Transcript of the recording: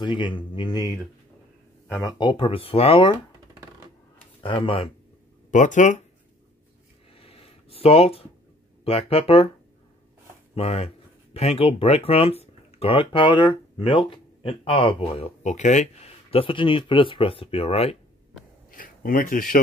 So you need, I have my all-purpose flour, I have my butter, salt, black pepper, my panko breadcrumbs, garlic powder, milk, and olive oil, okay? That's what you need for this recipe, all right? I'm going to show.